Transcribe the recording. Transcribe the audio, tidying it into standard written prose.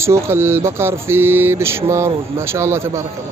سوق البقر في بشمارون، ما شاء الله تبارك الله.